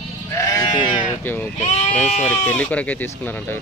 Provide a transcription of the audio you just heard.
Okay okay friends, మరి పెళ్లి కొరకే తీసుకున్నారంట.